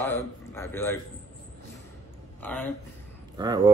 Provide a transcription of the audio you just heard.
I'd be like, all right. All right, well.